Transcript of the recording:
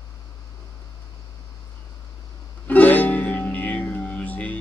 Bad news.